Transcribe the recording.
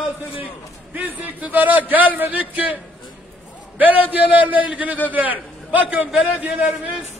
Dedik. Biz iktidara gelmedik ki belediyelerle ilgili dediler. Bakın belediyelerimiz.